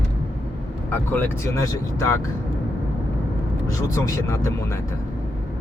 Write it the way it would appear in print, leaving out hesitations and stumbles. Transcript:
A kolekcjonerzy i tak rzucą się na tę monetę.